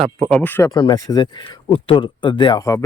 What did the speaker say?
অবশ্যই আপনার মেসেজের উত্তর দেওয়া হবে।